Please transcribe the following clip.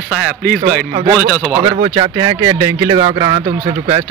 है, please guide me. बहुत अच्छा सवाल। अगर वो चाहते हैं कि डंकी लगा कर आना तो उनसे रिक्वेस्ट।